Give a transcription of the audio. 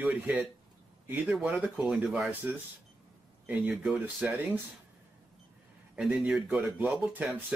You would hit either one of the cooling devices and you'd go to settings, and then you'd go to global temp.